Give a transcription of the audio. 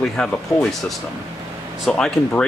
We have a pulley system, so I can break.